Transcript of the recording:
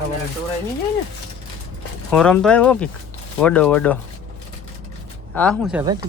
ટોરાઈ નહીં જાય ને. ફોરમ તો આવ્યો કંઈક વડો વડો. આ શું છે ભાઈ?